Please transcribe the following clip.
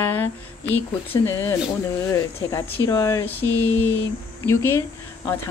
이 고추는 오늘 제가 7월 16일.